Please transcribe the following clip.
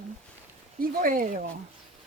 이거예요.